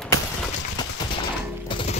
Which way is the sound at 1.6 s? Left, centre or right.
Centre.